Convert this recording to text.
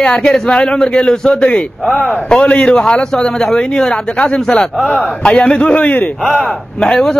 Arkeen Ismaaciil Cumar Geelle soo degey oo la yidhi waxaa la socda madaxweynihii hore Cabdiqaasim Salaad, ayaa mid wuxuu yidhi maxay uga.